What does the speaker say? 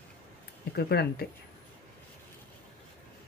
ఇక్కడ కూడా అంతే.